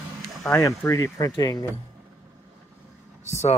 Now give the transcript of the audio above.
I am 3D printing some